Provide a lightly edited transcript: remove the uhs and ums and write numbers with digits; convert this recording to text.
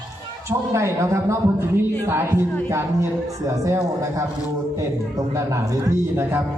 ชมได้นะครับเนอกพื้นที่มีสาธิตการเฮ็ดเสือเซลนะครับ อยู่เต็นท์ตรงด้านหน้าเวทีนะครับ